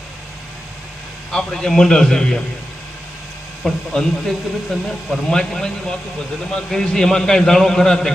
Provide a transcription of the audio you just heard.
આપણે જે મંડળ છે એમ. પણ અંતે કે તમે પરમાત્માની વાતો ભજનમાં કરી છે, એમાં કાંઈ જાણો ખરા? તે?